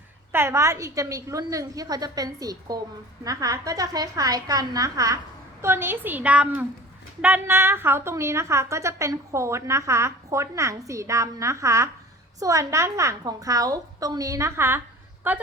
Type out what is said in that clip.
แต่ว่าอีกจะมีอีกรุ่นหนึ่งที่เขาจะเป็นสีกลมนะคะ ก็จะคล้ายๆกันนะคะ ตัวนี้สีดำด้านหน้าเขาตรงนี้นะคะ ก็จะเป็นโค้ดนะคะ โค้ดหนังสีดำนะคะ ส่วนด้านหลังของเขาตรงนี้นะคะ ก็จะ